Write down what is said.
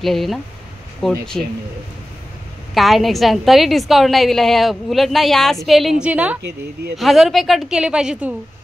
ना कोटची. काय next time? तरी डिस्काउंट नाही दिला. ह्या उलट ना या स्पेलिंगची ना 1000 रुपये कट केले पाहिजे तू.